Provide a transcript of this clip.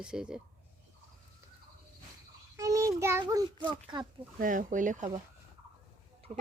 যে আমি ড্রাগন ফল খাবো। হ্যাঁ, হইলে খাবা। ঠিক।